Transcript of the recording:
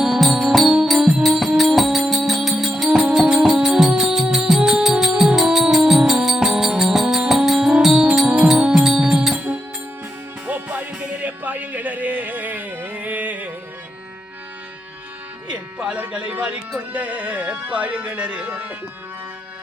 ஓ பாயுங்கனரே, பாயுங்கனரே, என் பாலர்களை வாரிக்கொண்ட பாயுங்கனரே.